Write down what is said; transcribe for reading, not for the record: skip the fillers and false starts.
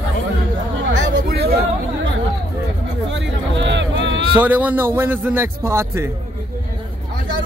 So they want to know, when is the next party?